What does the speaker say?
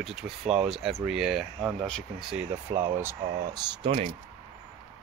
With flowers every year, and as you can see, the flowers are stunning.